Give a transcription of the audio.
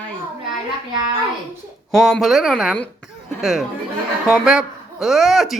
ยายรักยาย หอมเพลินเอานั้น หอมแบบ เออจริง